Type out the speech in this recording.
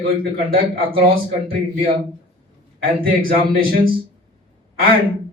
Going to conduct across country India NTA examinations, and